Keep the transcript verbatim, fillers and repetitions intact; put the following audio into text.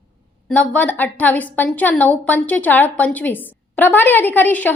नव्वद अठ्ठावीस पंच्याण्णव पंचेचाळ पंचवीस. प्रभारी अधिकारी शहर.